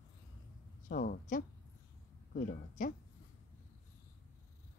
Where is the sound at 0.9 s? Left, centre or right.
Left.